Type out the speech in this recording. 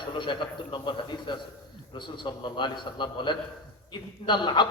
1671 নম্বর হাদিসে আছে, রাসূল সাল্লাল্লাহু আলাইহি সাল্লাম বলেন, ইন্নাল।